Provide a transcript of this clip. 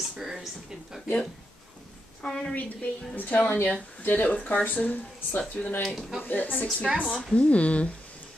Whisperer's Kid Book. Yep. I want to read the baby. I'm telling you, did it with Carson, slept through the night at 6 weeks. Grandma.